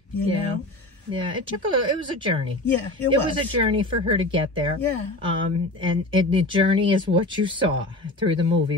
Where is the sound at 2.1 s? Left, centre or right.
Centre.